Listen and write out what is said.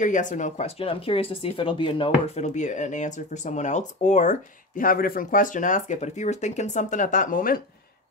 Your yes or no question. I'm curious to see if it'll be a no or if it'll be an answer for someone else. Or if you have a different question, ask it. But if you were thinking something at that moment,